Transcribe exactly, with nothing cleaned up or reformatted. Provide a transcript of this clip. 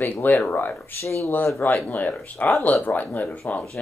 Big letter writer. She loved writing letters. I loved writing letters when I was young.